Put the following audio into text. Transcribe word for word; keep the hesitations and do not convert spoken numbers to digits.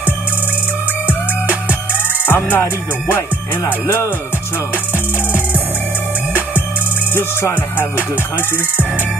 I'm not even white, and I love Trump. Just trying to have a good country.